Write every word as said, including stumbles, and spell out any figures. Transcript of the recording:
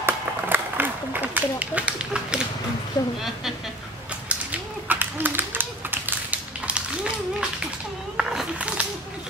កុំទៅច្រកពេកចូល។